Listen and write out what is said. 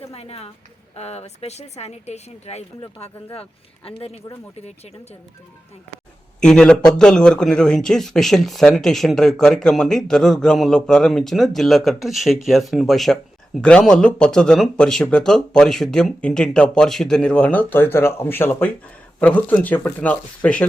ప్రత్యేకమైన special sanitation డ్రైవ్లో భాగంగా అందరినీ కూడా మోటివేట్ చేయడం జరుగుతుంది. Thank you. ఈ నెల 14 వరకు నిర్వహించే special sanitation drive కార్యక్రమాన్ని ధరూర్ గ్రామంలో ప్రారంభించిన జిల్లా కలెక్టర్ షేక్ యాస్మిన్ బాషా. గ్రామాల్లో పచ్చదనం, పరిశుభ్రత, పారిశుద్ధ్యం, ఇంటింటా పారిశుద్ధ్య నిర్వహణ తదితర అంశాలపై ప్రభుత్వం చేపట్టిన స్పెషల్